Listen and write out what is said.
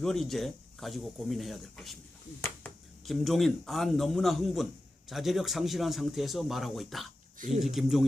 이걸 이제 가지고 고민해야 될 것입니다. 김종인, 안 너무나 흥분, 자제력 상실한 상태에서 말하고 있다. 이제 김종인.